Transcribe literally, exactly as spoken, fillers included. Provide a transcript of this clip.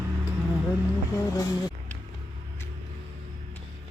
പറഞ്ഞു പറഞ്ഞു.